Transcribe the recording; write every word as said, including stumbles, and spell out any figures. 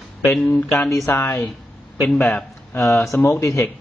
เป็นการดีไซน์เป็นแบบเอ่อ smoke detect.